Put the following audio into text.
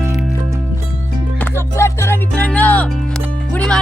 Subscribe करा मित्रांनो. उडी.